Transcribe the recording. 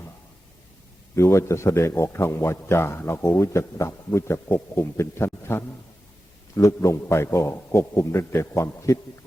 หรือว่าจะแสดงออกทางวาจาเราก็รู้จักดับรู้จักควบคุมเป็นชั้นๆลึกลงไปก็ควบคุมตั้งแต่ความคิด